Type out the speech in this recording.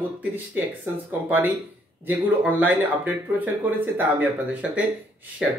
32টি exchange company যেগুলো অনলাইনে update প্রচার করেছে তা আমি আপনাদের সাথে শেয়ার।